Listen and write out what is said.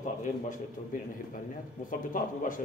غير مباشرة للترومبين عندنا هيبارينات، مثبطات مباشرة.